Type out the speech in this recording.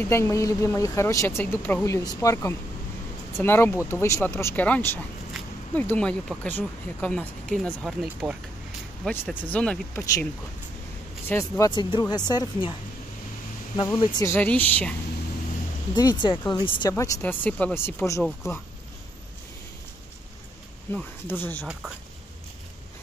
День, мої любі, мої хороші, я це йду прогулююсь парком. Це на роботу. Вийшла трошки раніше. Ну і думаю, покажу, який у нас гарний парк. Бачите, це зона відпочинку. Зараз 22 серпня, на вулиці жаріще. Дивіться, як листя, бачите, осипалось і пожовкло. Ну, дуже жарко.